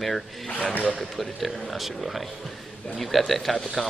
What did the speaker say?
there, and I knew I could put it there. I said, well, hey, when you've got that type of confidence,